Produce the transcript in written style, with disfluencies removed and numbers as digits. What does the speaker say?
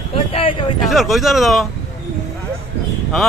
किशोर खंयचो रे तो? हांगा.